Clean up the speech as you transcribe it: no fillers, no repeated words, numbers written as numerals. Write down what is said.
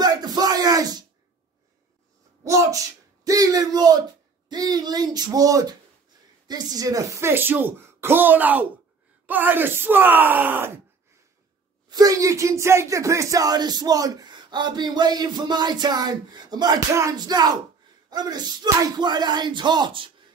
Respect the fires. Watch Dean Rudd, Dean Lynchwood. This is an official call out by the Swan. Think you can take the piss out of the Swan? I've been waiting for my time, and my time's now. I'm going to strike while the iron's hot.